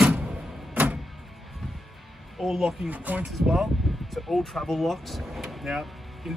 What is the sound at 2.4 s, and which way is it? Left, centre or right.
Speech, centre.